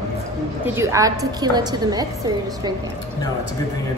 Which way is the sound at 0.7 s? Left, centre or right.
Centre.